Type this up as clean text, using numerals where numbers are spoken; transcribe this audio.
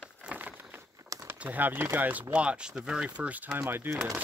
to have you guys watch the very first time I do this.